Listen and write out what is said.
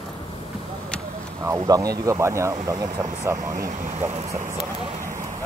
Nah, udangnya juga banyak, udangnya besar-besar. Nah, ini udangnya besar-besar.